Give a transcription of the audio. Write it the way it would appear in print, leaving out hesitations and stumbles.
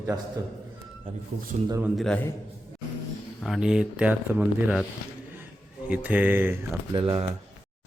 जास्त आणि खूप सुंदर मंदिर आहे. आणि त्याच मंदिरात इथे आपल्याला.